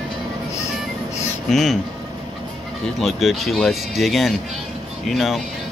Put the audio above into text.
These look good too. Let's dig in. You know.